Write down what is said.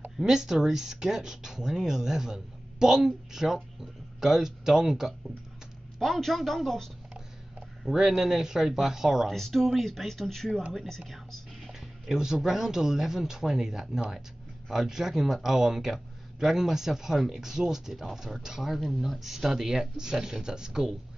Mystery Sketch 2011. Bong Chong Ghost Dong. Bong Chong Dong Ghost. Written and illustrated by Horang. This story is based on true eyewitness accounts. It was around 11:20 that night. I was dragging myself home exhausted after a tiring night's study sessions at school.